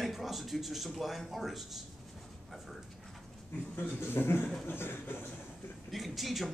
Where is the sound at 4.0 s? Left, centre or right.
Left.